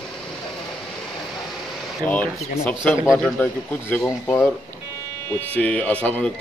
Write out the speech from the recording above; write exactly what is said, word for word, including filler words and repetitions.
और सबसे इम्पोर्टेंट है कि कुछ जगहों पर कुछ असामाजिक।